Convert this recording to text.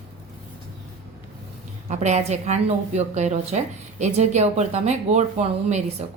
આપણે આજે ખાંડનો ઉપયોગ કર્યો છે, એ જગ્યા ઉપર તમે ગોળ પણ ઉમેરી શકો.